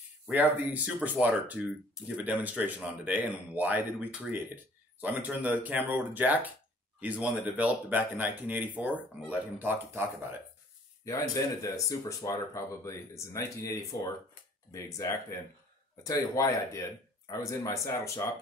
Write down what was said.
We have the Super Swatter to give a demonstration on today, and why did we create it? So I'm going to turn the camera over to Jack. He's the one that developed it back in 1984. I'm going to let him talk about it. Yeah, I invented the Super Swatter probably, it's in 1984 to be exact, and I'll tell you why I did. I was in my saddle shop.